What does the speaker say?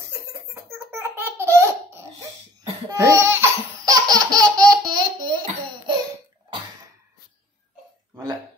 Hey. Wala.